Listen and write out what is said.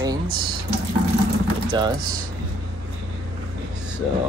It does. So.